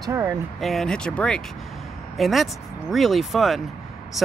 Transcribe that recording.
Turn and hit your brake. And that's really fun.